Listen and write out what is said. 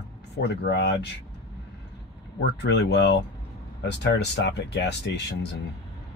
for the garage. Worked really well. I was tired of stopping at gas stations and